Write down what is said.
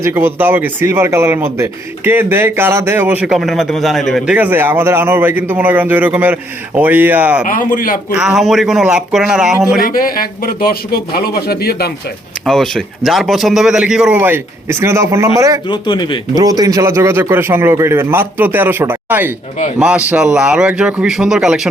কবুতর, তাও কি সিলভার কালারের মধ্যে। কে দেয়, কারা দেয়, অবশ্যই কমেন্টের মাধ্যমে জানিয়ে দেবেন, ঠিক আছে? আমাদের আনোয়ার ভাই কিন্তু মনে করেন যে ওই রকমের ওই আহামরি লাভ করে আহামরি কোনো লাভ করে না, আর আহামরি লাভে একবারে দর্শক ভালোবাসা দিয়ে দাম চাই। অবশ্যই যার পছন্দ হবে তাহলে কি করবো ভাই, স্ক্রিনে দেওয়া ফোন নাম্বারে দ্রুত নেবে, দ্রুত ইনশাল্লাহ যোগাযোগ করে সংগ্রহ করে নেবেন, মাত্র 1300 টাকা ভাই। হ্যাঁ ভাই। মাশাআল্লাহ, আরো এক জোড়া খুবই সুন্দর কালেকশন।